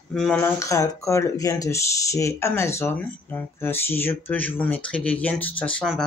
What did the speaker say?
Mon encre à alcool vient de chez Amazon, donc si je peux, je vous mettrai les liens de toute façon en barre.